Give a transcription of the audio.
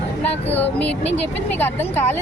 నాకు నేను చెప్పింది మీకు అర్థం కాలేదు.